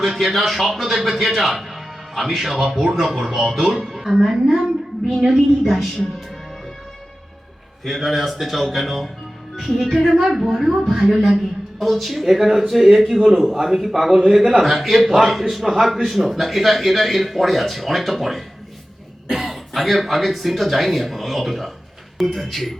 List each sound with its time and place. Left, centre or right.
0.0 s a man's voice: centre
7.9 s a man's voice: centre
10.2 s a woman's voice: centre